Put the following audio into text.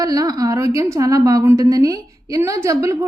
వల్ల ఆరోగ్యం చాలా బాగుంటుందని, ఎన్నో జబ్బులు.